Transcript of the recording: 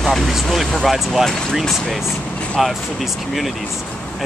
Properties really provides a lot of green space for these communities.